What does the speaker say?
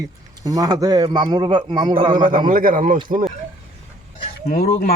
মাঝে মামুর রান্না। আপনার রান্না হচ্ছে না। মুরুগ।